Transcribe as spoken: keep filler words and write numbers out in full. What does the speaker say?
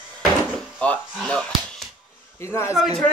Oh, no. He's not as good.